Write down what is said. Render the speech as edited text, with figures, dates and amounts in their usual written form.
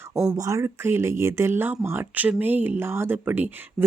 உன் வாழ்க்கையில் எதெல்லாம் மாற்றமே இல்லாதபடி.